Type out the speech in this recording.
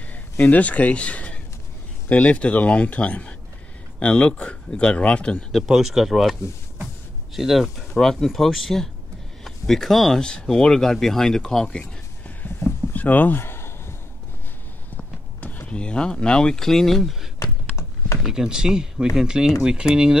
In this case, they left it a long time. And look, it got rotten. The post got rotten. See the rotten post here? Because the water got behind the caulking. So, yeah, now we're cleaning. You can see we can clean. We're cleaning.